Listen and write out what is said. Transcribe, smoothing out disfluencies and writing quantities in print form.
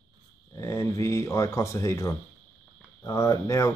And the icosahedron. Now,